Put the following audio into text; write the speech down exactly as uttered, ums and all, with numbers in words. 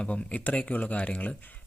അപ്പം ഇത്രയൊക്കെയുള്ള കാര്യങ്ങൾ.